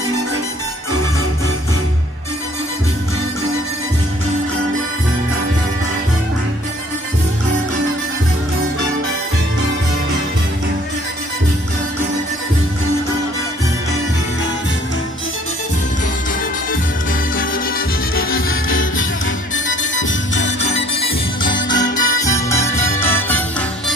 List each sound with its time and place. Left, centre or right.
17.4 s music: left
21.4 s music: centre